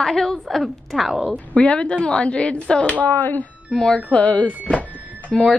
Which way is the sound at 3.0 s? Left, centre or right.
Left.